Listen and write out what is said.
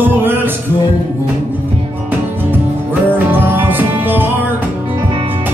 Let's go where miles apart.